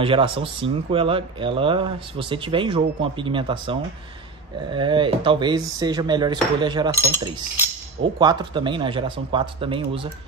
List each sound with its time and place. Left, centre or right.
0.0 s speech: centre
8.2 s speech: centre